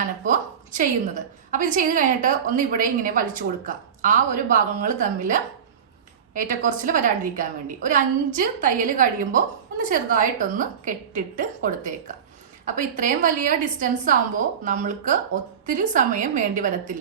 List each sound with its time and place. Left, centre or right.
0.3 s a woman's voice: centre